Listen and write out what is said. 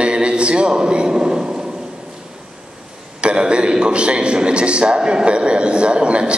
Le elezioni per avere il consenso necessario per realizzare una